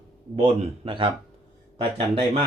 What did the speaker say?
บนนะครับ ตาจันได้มา